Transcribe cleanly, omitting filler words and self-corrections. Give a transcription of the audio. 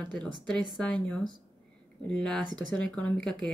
Durante los 3 años, la situación económica que